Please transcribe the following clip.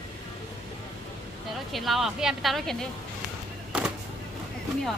แต่รถเข็นเราอ่ะพี่แอมไปตามรถเข็นดิ ที่มีเหรอ